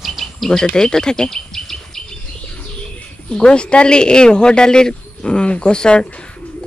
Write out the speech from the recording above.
গছতেইতো থাকে। গছ দালি, এই ৰহৰ দালিৰ গছৰ।